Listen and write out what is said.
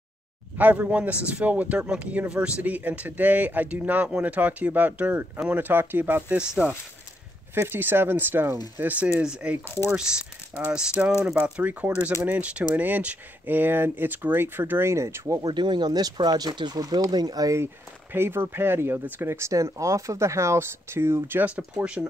Hi everyone, this is Phil with Dirt Monkey University, and today I do not want to talk to you about dirt. I want to talk to you about this stuff, 57 stone. This is a coarse stone, about 3/4 of an inch to an inch, and it's great for drainage. What we're doing on this project is we're building a paver patio that's going to extend off of the house to just a portion